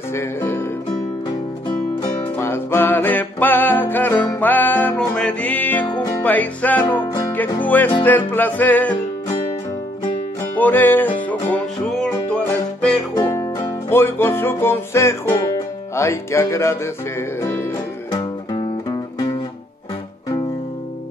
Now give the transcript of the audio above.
Más vale pájaro en mano, me dijo un paisano, que cueste el placer. Por eso consulto al espejo, oigo su consejo, hay que agradecer.